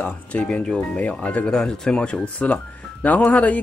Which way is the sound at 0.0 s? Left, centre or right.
Left.